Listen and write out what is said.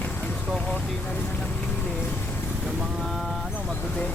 Halos kokonti na rin ang namimili ng mga ano, magbebenta.